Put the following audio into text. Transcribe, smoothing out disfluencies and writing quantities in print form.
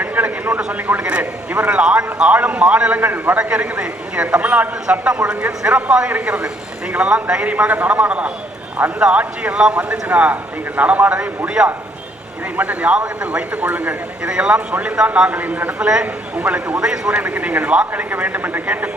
பெண்களுக்கு இன்னொன்று சொல்லிக் கொள்கிறேன், இவர்கள் ஆளும் மாநிலங்கள் வடக்கே இருக்குது, இங்கே தமிழ்நாட்டில் சட்டம் ஒழுங்கு சிறப்பாக இருக்கிறது. நீங்களெல்லாம் தைரியமாக நடமாடலாம். அந்த ஆட்சி எல்லாம் வந்துச்சுன்னா நீங்கள் நடமாடவே முடியாது. இதை மட்டும் ஞாபகத்தில் வைத்துக் கொள்ளுங்கள். இதையெல்லாம் சொல்லித்தான் நாங்கள் இந்த இடத்துல உங்களுக்கு உதயசூரியனுக்கு நீங்கள் வாக்களிக்க வேண்டும் என்று கேட்டுக்.